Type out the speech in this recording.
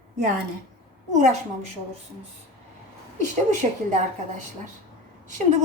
Yani uğraşmamış olursunuz. İşte bu şekilde arkadaşlar. Şimdi